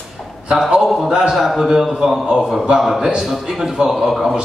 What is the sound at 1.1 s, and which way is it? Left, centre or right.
Speech, centre.